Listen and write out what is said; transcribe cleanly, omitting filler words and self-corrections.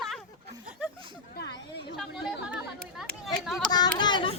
ช่องโมเลพาราพาลุยนะ ติดตามได้นะ